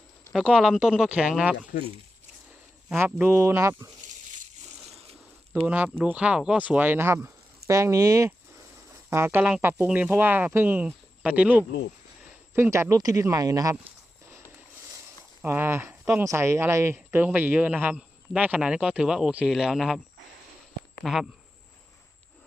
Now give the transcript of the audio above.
แล้วก็ลำต้นก็แข็งนะครับ อยากขึ้น นะครับ ดูนะครับ ดูนะครับ ดูข้าวก็สวยนะครับ แปลงนี้กำลังปรับปรุงดินเพราะว่าเพิ่งปฏิรูป รูป เพิ่งจัดรูปที่ดินใหม่นะครับต้องใส่อะไรเติมเข้าไปเยอะนะครับ ได้ขนาดนี้ก็ถือว่าโอเคแล้วนะครับนะครับ